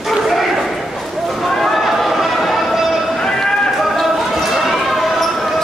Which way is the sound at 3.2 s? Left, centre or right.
Centre.